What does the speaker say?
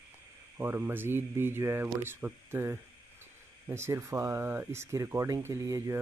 और मज़ीद भी जो है वो इस वक्त मैं सिर्फ इसकी रिकॉर्डिंग के लिए जो है।